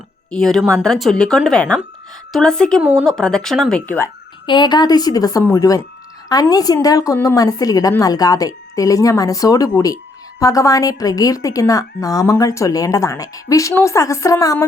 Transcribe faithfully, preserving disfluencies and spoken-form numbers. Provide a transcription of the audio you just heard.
ഈ ഒരു മന്ത്രം ചൊല്ലിക്കൊണ്ട് വേണം തുളസിക്ക് മൂന്ന് പ്രദക്ഷിണം വയ്ക്കുവാൻ. ഏകാദശി ദിവസം മുഴുവൻ അന്യചിന്തകൾക്കൊന്നും മനസ്സിൽ ഇടം നൽകാതെ തെളിഞ്ഞ മനസ്സോടുകൂടി ഭഗവാനെ പ്രകീർത്തിക്കുന്ന നാമങ്ങൾ ചൊല്ലേണ്ടതാണ്. വിഷ്ണു സഹസ്രനാമം.